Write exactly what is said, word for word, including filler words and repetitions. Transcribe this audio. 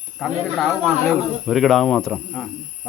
കാരണം ഒരു കിടാവ് മാത്രമേ ഉള്ളൂ. ഒരു കിടാവ് മാത്രം. ആ.